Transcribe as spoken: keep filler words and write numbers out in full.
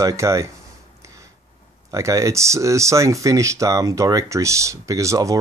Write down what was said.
Okay. Okay, it's uh, saying finished um, directories because I've already.